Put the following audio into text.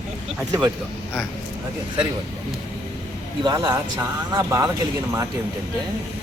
అట్లే పట్టుకో. ఓకే, సరిగా పట్టుకో. ఇవాళ చాలా బాధ కలిగిన మాట ఏమిటంటే,